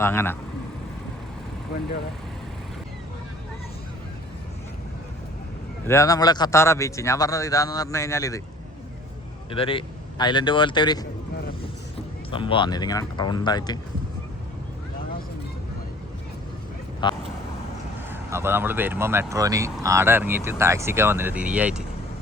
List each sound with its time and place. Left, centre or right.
0.0 s a man's voice: centre
5.9 s a man's voice: centre
9.5 s a man's voice: centre
12.3 s a man's voice: centre
17.0 s vehicle: centre
18.1 s speech: centre